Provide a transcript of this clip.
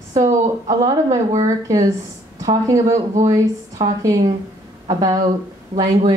So a lot of my work is talking about voice, talking about language.